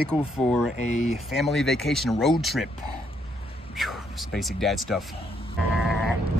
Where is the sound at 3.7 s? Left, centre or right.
Centre.